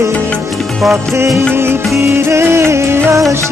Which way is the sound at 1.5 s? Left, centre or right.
Right.